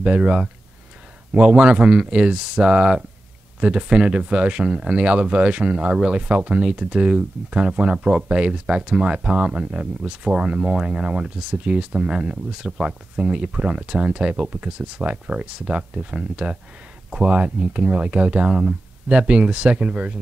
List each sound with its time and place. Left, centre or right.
0.0 s speech: centre